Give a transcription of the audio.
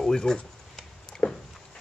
We go.